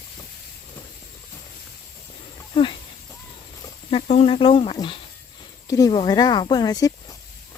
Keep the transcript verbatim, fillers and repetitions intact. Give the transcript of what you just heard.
โอ้ย นักลงนักลงบัดนี้ กินนี่บอกให้เราเอาเบื้องละสิบ